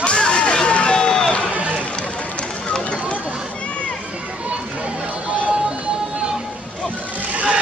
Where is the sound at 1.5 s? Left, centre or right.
Right.